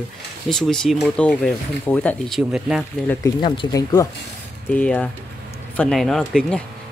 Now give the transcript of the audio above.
Mitsubishi Motor về phân phối tại thị trường Việt Nam. Đây là kính nằm trên cánh cửa. Thì phần này nó là kính này.